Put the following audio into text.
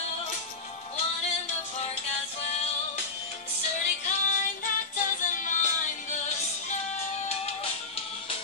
One in the park as well. A sturdy kind that doesn't mind the snow.